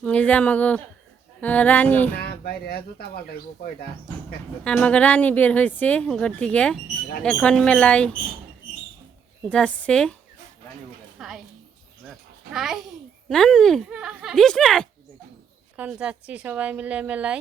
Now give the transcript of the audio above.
এই যে আমাকে রানী, আমাকে রানী বের হয়েছে ঘর থেকে, এখন মেলায় যাচ্ছে। না দিস না, এখন যাচ্ছি সবাই মিলে মেলায়।